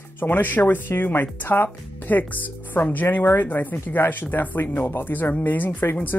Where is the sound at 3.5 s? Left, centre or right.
Left.